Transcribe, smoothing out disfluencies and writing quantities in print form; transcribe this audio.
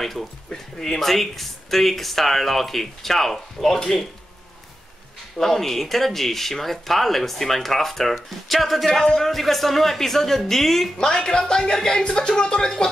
Tu. Prima. Trickstar Loki. Ciao. Loki. Oni, interagisci, ma che palle questi Minecrafter. Ciao a tutti ragazzi, benvenuti in questo nuovo episodio di Minecraft Hunger Games. Facciamo una torre di